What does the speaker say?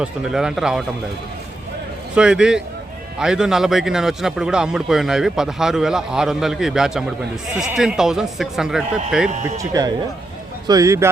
వస్తుంది, లేదంటే రావటం లేదు. సో ఇది 5:40కి నేను వచ్చినప్పుడు కూడా అమ్ముడుపోయి ఉన్నాయి. 16,600కి ఈ బ్యాచ్ అమ్ముడుపోయింది. 16,600 पे पेयर बिक चुका है। సో ఈ బ్యాచ్.